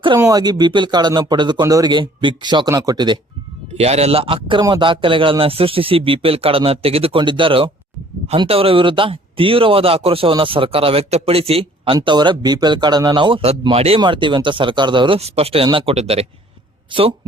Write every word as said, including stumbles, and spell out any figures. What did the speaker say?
ಅಕ್ರಮವಾಗಿ BPL card ಅನ್ನು ಪಡೆದುಕೊಂಡವರಿಗೆ big shock ಅನ್ನು ಕೊಟ್ಟಿದೆ. ಯಾರೆಲ್ಲ ಅಕ್ರಮ ದಾಖಲೆಗಳನ್ನ ಸೃಷ್ಟಿಸಿ ಬಿಪಿಎಲ್ ಕಾರ್ಡ್ ಅನ್ನು ತೆಗೆದುಕೊಂಡಿದ್ದಾರೋ ಅಂತವರ ವಿರುದ್ಧ ತೀವ್ರವಾದ ಆಕ್ರೋಶವನ್ನ ಸರ್ಕಾರ ವ್ಯಕ್ತಪಡಿಸಿ, ಅಂತವರ ಬಿಪಿಎಲ್ ಕಾರ್ಡ್ ಅನ್ನ ನಾವು ರದ್ದು ಮಾಡೇ ಮಾಡ್ತೀವಿ ಅಂತ ಸರ್ಕಾರದವರು ಸ್ಪಷ್ಟನೆಯನ್ನ ಕೊಟ್ಟಿದ್ದಾರೆ. ಸೊ.